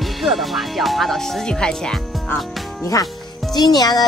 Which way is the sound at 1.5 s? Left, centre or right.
Centre.